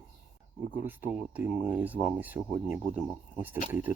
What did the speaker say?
Використовувати ми з вами сьогодні будемо ось такий.